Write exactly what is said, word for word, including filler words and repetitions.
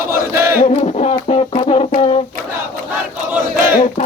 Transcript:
এই রিক্সাতে খবর দে। এই।